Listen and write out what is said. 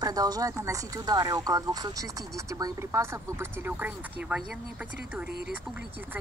Продолжает наносить удары. Около 260 боеприпасов выпустили украинские военные по территории республики за